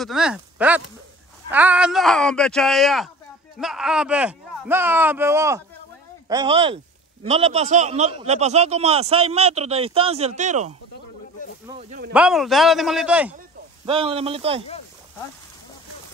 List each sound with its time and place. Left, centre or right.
0.0 s a man's voice: centre
12.1 s speech: centre
13.8 s a man's voice: centre